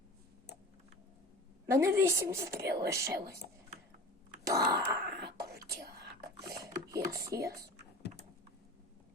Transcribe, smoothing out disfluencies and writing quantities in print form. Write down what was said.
У мене вісім стріл лишилось. Так, крутяк. Yes.